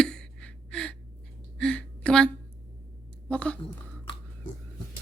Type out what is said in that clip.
그만. 먹어.